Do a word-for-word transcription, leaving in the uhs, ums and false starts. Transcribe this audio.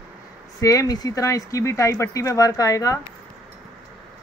Same इसी तरह इसकी भी टाई पट्टी पे वर्क आएगा।